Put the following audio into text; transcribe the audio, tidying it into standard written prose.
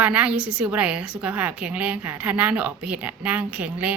ว่านางอยู่ซื่อๆบ่ได้สุขภาพแข็งแรงค่ะ ถ้านางได้ออกไปเฮ็ดอะนางแข็งแรง